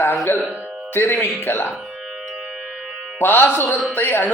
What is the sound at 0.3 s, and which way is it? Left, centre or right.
Music, left.